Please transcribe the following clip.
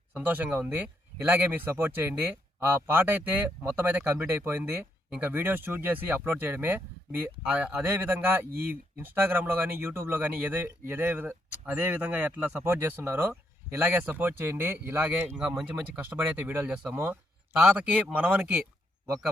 సంతోషంగా ఉంది. ఇలాగే మీరు సపోర్ట్ చేయండి. ఆ పాట అయితే మొత్తం అయితే కంప్లీట్ అయిపోయింది. ఇంకా వీడియో షూట్ చేసి అప్లోడ్ చేయడమే. మీ అదే విధంగా ఈ ఇన్స్టాగ్రామ్లో కానీ యూట్యూబ్లో కానీ అదే విధంగా ఎట్లా సపోర్ట్ చేస్తున్నారో ఇలాగే సపోర్ట్ చేయండి. ఇలాగే ఇంకా మంచి మంచి కష్టపడి అయితే వీడియోలు చేస్తాము. తాతకి మనవనికి ఒక.